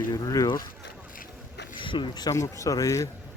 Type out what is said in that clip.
Görülüyor. Şu Lüksemburg Sarayı.